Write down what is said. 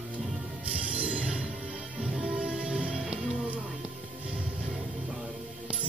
Are you all right? Fine.